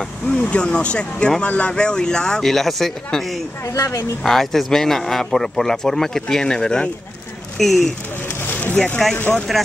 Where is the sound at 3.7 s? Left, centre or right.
Left.